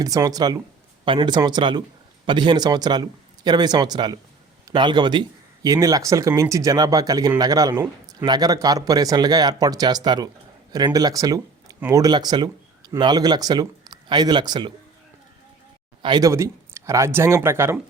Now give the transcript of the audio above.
సంవత్సరాలు, 12 సంవత్సరాలు, 15 సంవత్సరాలు, 20 సంవత్సరాలు. నాలుగవది, ఎన్ని లక్షలకు మించి జనాభా కలిగిన నగరాలను నగర కార్పొరేషన్లుగా ఏర్పాటు చేస్తారు? 2 లక్షలు, 3 లక్షలు, 4 లక్షలు, 5 లక్షలు. ఐదవది, రాజ్యాంగం ప్రకారం.